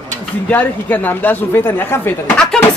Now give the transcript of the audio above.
Isin gaarii kii kan midhaan sun feetanii akkam feetanii? Akkam.